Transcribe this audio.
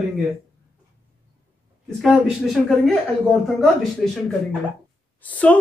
करेंगे। किसका विश्लेषण करेंगे? एल्गोरिथम का विश्लेषण करेंगे। सो